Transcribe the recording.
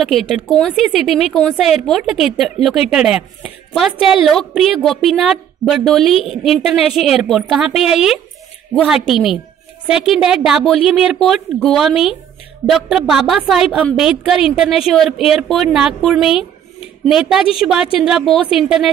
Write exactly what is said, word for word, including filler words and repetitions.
Located? कौन सी city में कौन सा एयरपोर्ट लोकेटेड है? फर्स्ट है लोकप्रिय गोपीनाथ बरदोली इंटरनेशनल एयरपोर्ट, कहाँ पे है ये? गुवाहाटी में। सेकंड है डाबोलिम एयरपोर्ट गोवा में। Doctor Baba Saheb Ambedkar international airport Nagpur में। नेताजी सुभाष चंद्र बोस इंटरनेशनल।